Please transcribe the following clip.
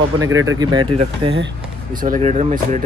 अपने ग्रेटर की बैटरी रखते हैं इस वाले ग्रेटर में, इस ग्रेटर।